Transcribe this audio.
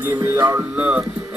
Give me all the love.